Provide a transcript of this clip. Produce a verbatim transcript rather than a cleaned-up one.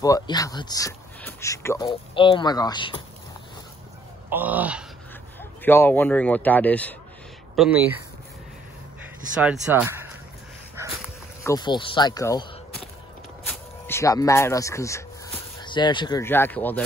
But yeah, let's go. Oh my gosh. Oh, if y'all are wondering what that is, Brinley decided to go full psycho. She got mad at us because Xander took her jacket while they